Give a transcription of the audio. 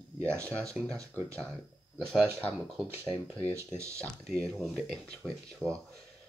Yeah, so I think that's a good sign. The first time the club same players this Saturday at home to Ipswich for.